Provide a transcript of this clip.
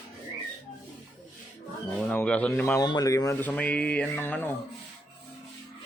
Oo, nahugasan ni mama mo. Lagay mo na doon sa may ano ng ano.